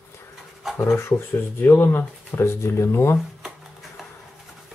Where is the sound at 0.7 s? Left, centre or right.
Left.